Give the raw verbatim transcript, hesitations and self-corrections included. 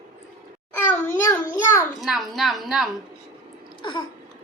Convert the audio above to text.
Yum, yum, yum. নাম নাম নাম।